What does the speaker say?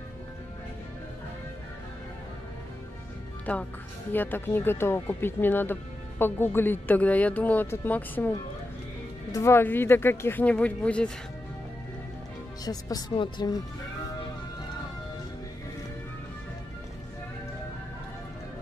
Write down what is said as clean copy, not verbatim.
Так, я так не готова купить. Мне надо погуглить тогда. Я думала, тут максимум два вида каких-нибудь будет. Сейчас посмотрим.